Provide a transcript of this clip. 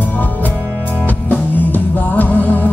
Iba.